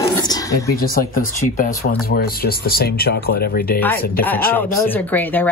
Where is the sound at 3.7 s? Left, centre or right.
Centre.